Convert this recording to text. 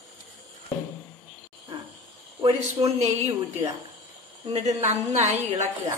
ഒരു സ്പൂൺ നെയ്യ് ഊറ്റുക. എന്നിട്ട് നന്നായി ഇളക്കുക.